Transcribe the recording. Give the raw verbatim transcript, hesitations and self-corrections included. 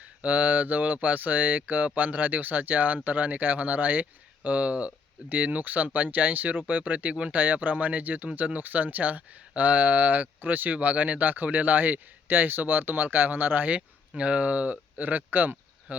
जवळपास एक पंधरा दिवसाच्या अंतराने काय होणार आहे, ते नुकसान पंच्याऐंशी रुपये प्रति गुंठा याप्रमाणे जे तुमचं नुकसान शा कृषी विभागाने दाखवलेलं आहे त्या हिशोबावर तुम्हाला काय होणार आहे, रक्कम.